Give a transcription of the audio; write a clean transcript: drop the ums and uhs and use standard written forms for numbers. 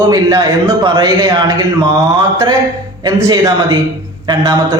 ഇല്ല എന്ന് പറയുകയാണെങ്കിൽ മാത്രമേ എന്ത് ചെയ്താൽ മതി? രണ്ടാമത്തെ.